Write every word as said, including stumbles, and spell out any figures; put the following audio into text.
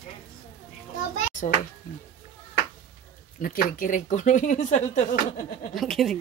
Sorry. Nakirig-kirig ko yung salto. Nakirig.